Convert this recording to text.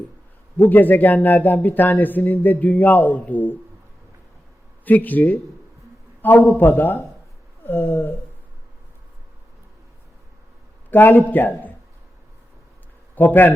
Bu gezegenlerden bir tanesinin de dünya olduğu fikri Avrupa'da galip geldi. Kopernik.